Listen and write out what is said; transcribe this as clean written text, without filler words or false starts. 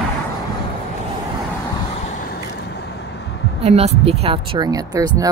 I must be capturing it. There's no